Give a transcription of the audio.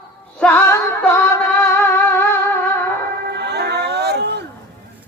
সান্ত্বনা।